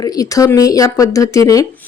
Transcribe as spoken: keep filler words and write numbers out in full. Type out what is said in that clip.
इथं मी या पद्धतीने.